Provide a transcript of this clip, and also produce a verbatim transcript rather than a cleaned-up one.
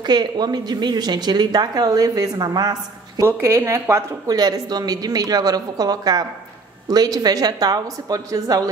Porque o amido de milho, gente, ele dá aquela leveza na massa. Coloquei, né, quatro colheres do amido de milho. Agora eu vou colocar leite vegetal. Você pode utilizar o